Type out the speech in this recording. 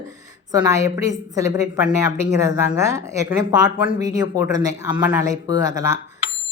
So நான் எப்படி celebrate பண்ணேன் அப்படிங்கிறது தாங்க. ஏற்கனவே பார்ட் 1 வீடியோ போட்டிருந்தேன், அம்மன் அழைப்பு அதெல்லாம்.